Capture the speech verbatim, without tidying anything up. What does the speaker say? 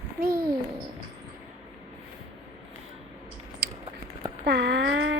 นี่ ไป